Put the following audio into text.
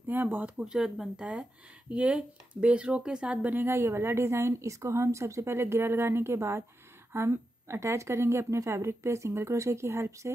हैं, बहुत खूबसूरत बनता है। ये बेस रो के साथ बनेगा ये वाला डिज़ाइन। इसको हम सबसे पहले गिरा लगाने के बाद हम अटैच करेंगे अपने फैब्रिक पे सिंगल क्रोशे की हेल्प से।